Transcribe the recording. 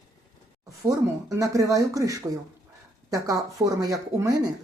Форму накриваю кришкою. Така форма, як у мене,